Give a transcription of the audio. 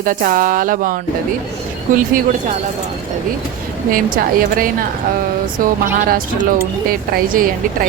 చాలా బాగుంటుంది, కుల్ఫీ కూడా చాలా బాగుంటుంది. మేము ఎవరైనా సో మహారాష్ట్రలో ఉంటే ట్రై చేయండి. ట్రై.